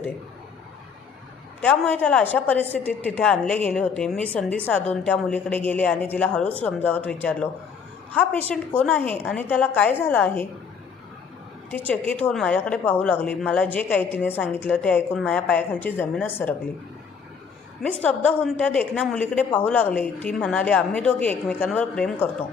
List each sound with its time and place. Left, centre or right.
1.6 s a woman's voice: centre
11.7 s a woman's voice: centre
18.0 s a woman's voice: centre